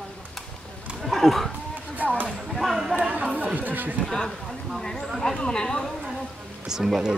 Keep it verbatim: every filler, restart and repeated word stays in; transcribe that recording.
Uh. Kesempatan.